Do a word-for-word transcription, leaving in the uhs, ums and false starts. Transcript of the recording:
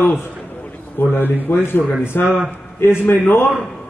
Con la delincuencia organizada es menor.